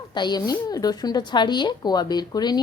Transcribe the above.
তাই আমি রসুনটা ছাড়িয়ে কোয়া বের করে নিয়ে।